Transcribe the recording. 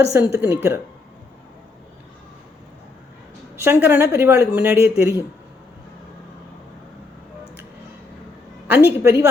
தரிசனத்துக்கு நிற்கிறார். சங்கரனை பெரியவாளுக்கு முன்னாடியே தெரியும். அன்னைக்கு பெரியவா